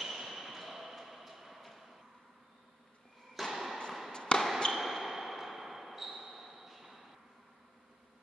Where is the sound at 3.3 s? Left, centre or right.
Centre.